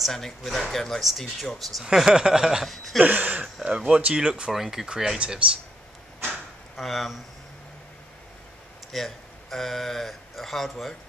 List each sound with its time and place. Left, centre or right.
0.0 s speech: centre
2.0 s speech: centre
2.6 s speech: centre
3.0 s a sound: right
3.6 s speech: right
6.8 s speech: centre
8.9 s speech: centre